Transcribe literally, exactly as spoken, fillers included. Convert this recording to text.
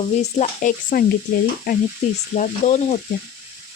वीसला एक सांगितलेली आणि तीसला दोन होत्या.